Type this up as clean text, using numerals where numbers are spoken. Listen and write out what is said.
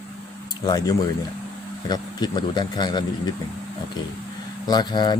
ลายนิ้วมือเนี่ยนะครับพลิกมาดูด้านข้างด้านนี้อีกนิดหนึ่งโอเค ราคา